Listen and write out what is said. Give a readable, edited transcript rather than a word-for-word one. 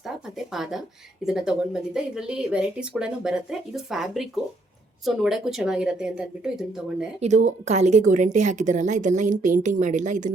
ಮತ್ತೆ ಪಾದ ಇದನ್ನ ತಗೊಂಡ್ ಬಂದಿದ್ದೆ. ಇದರಲ್ಲಿ ವೆರೈಟೀಸ್ ಕೂಡ ಬರುತ್ತೆ. ಇದು ಫ್ಯಾಬ್ರಿಕ್ಕು, ಸೊ ನೋಡಕ್ಕೂ ಚೆನ್ನಾಗಿರತ್ತೆ ಅಂತ ಅಂದ್ಬಿಟ್ಟು ಇದನ್ನ ತಗೊಂಡೆ. ಇದು ಕಾಲಿಗೆ ಗೋರಂಟಿ ಹಾಕಿದಾರಲ್ಲ, ಇದನ್ನ ಏನು ಪೇಂಟಿಂಗ್ ಮಾಡಿಲ್ಲ. ಇದನ್ನ.